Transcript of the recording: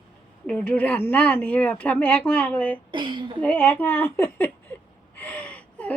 ดูดูหันหน้านี้แบบทำแอคมากเลย เลยแอคมาก